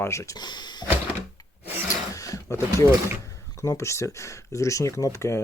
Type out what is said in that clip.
Отакі от кнопочці, зручні кнопки.